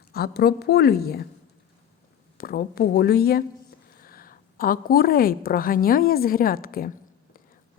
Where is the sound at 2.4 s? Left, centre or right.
Left.